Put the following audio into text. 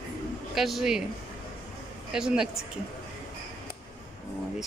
Покажи. Покажи ногтики. О, видишь,